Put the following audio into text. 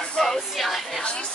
Close, yeah.